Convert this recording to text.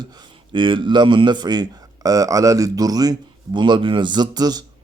Lamun nef'i ala durri, bunlar birbirine zıttır.